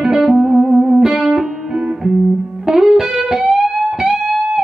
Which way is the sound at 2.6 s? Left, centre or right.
Centre.